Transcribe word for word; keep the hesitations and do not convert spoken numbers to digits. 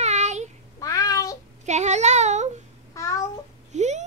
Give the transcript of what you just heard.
Bye. Say hello. Hello.